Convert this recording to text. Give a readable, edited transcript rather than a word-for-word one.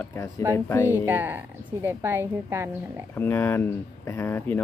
ກໍຊິໄດ້ໄປ ບາງທີກໍຊິໄດ້ໄປຄືກັນຫັ້ນແຫຼະ ທຳງານໄປຫາພີ່ນ້